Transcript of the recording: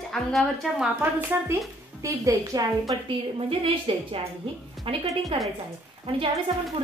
अंगावरच्या मापानुसार ती टीप द्यायची आहे, पट्टी म्हणजे रेष द्यायची आहे ही, आणि कटिंग करायचं आहे. आणि ज्यावेळेस आपण